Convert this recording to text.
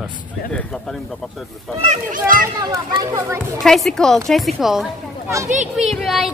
Tricycle, tricycle. I think we ride.